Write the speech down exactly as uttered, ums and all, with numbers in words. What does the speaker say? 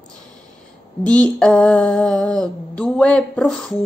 di eh, due profumi.